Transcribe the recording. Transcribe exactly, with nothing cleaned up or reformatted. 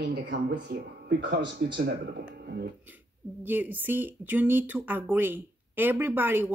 To come with you. Because it's inevitable. You see, you need to agree. Everybody.